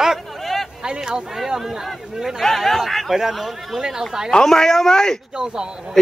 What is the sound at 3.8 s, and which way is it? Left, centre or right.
Speech, centre.